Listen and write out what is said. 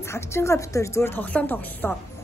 Цагчингаа бид хоёр зөөр тоглоом тоглолоо.